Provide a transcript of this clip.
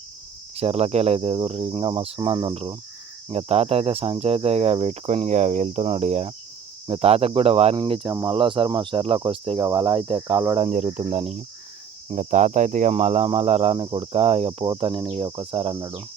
చెర్లకెళ్ళి అయితే ఇంకా మస్తు మంది ఉండ్రు. ఇంకా తాత అయితే సంచి అయితే ఇక పెట్టుకొని ఇక వెళ్తున్నాడు. ఇక తాతకు కూడా వార్నింగ్ ఇచ్చిన, మళ్ళీ ఒకసారి మా చెర్లకు వస్తే ఇక వల అయితే కాలవడం జరుగుతుందని. ఇంకా తాత అయితే ఇక మళ్ళా మళ్ళా రాని కొడుకా, ఇక పోతా నేను ఇక ఒకసారి అన్నాడు.